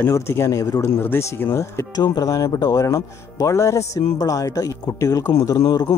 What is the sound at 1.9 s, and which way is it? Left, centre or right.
Speech, left.